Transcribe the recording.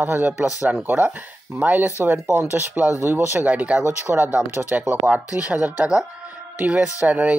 7000 plus run করা, mileage পাবেন 50 plus, 2 বছর গাড়ি কাগজ করা, দাম চলছে 1,38,000 টাকা। টিভিএস রাইডার এই।